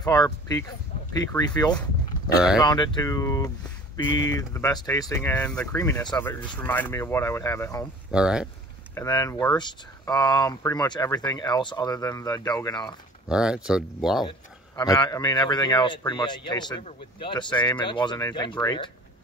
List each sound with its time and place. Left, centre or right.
0.0 s speech: centre
8.1 s speech: centre
8.9 s speech: centre
13.3 s speech: centre
14.8 s speech: centre